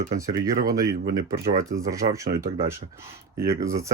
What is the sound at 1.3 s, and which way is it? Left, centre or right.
Speech, right.